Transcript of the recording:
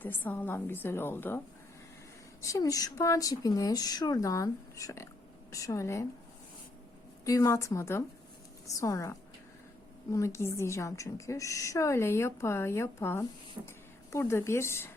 De sağlam, güzel oldu. Şimdi şu punch ipini şuradan şöyle düğüm atmadım. Sonra bunu gizleyeceğim çünkü. Şöyle yapa yapa burada bir